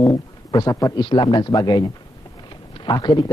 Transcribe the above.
Filsafat Islam dan sebagainya. Akhirnya kita